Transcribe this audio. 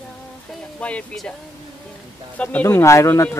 YRPꯗ꯫ ꯑꯗꯨꯝ ꯉꯥꯏꯔꯣ ꯅꯠꯇ꯭ꯔ?